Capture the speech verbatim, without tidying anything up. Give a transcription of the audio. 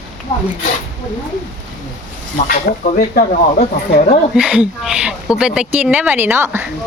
หมักกระพกกระเวกเจ้าไปออกเด้อสองแถวเด้อ กูเป็นตะกินได้บัดนี้เนาะ